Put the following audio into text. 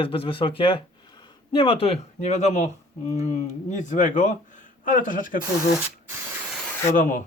Zbyt wysokie. Nie ma tu, nie wiadomo, nic złego, ale troszeczkę kurzu, wiadomo.